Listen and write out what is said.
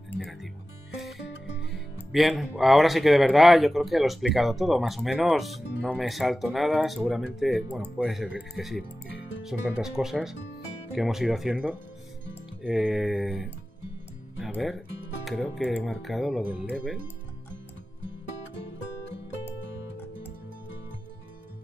En negativo. Bien, ahora sí que de verdad yo creo que lo he explicado todo, más o menos, no me salto nada, seguramente, bueno, puede ser que sí, porque son tantas cosas que hemos ido haciendo. A ver, creo que he marcado lo del level.